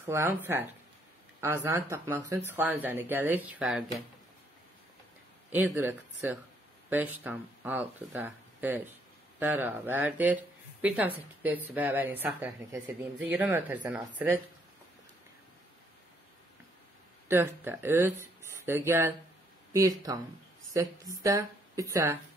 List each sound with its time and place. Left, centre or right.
0.0 s speech: centre
5.5 s speech: centre
17.3 s speech: centre